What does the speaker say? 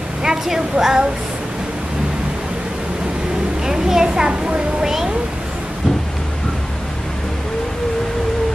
Not too close. And here's our blue wings.